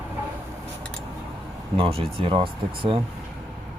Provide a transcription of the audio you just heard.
Ножиці Ростекси.